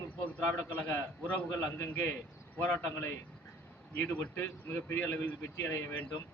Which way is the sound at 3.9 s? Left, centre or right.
Centre.